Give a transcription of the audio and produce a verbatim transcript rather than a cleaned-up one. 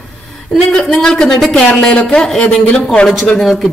നിങ്ങൾ നിങ്ങൾക്ക് എന്നിട്ട് കേരളയിലൊക്കെ ഏതെങ്കിലും കോളേജുകൾ നിങ്ങൾക്ക്.